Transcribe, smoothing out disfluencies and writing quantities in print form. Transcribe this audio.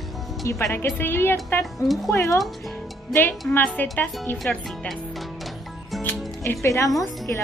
Y para que se diviertan, un juego de macetas y florcitas. Esperamos que la